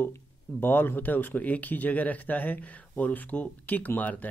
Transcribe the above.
Ball होता है उसको एक ही जगह रखता है और उसको किक मारता है।